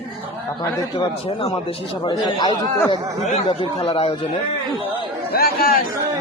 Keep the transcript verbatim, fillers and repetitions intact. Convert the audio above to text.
আপনারা দেখতে পাচ্ছেন আমাদের সীসাপাড়ায় আয়োজিত এক দুদিন ব্যাপী খেলার আয়োজনে।